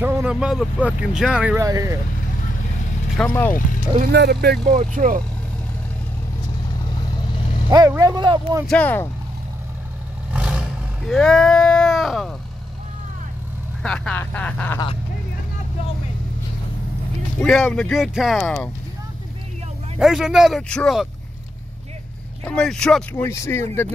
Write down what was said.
On a motherfucking Johnny right here. Come on. There's another big boy truck. Hey, rev it up one time. Yeah. Baby, I'm not going. We having a good time. Get off the video right There's another truck. How many trucks we see in the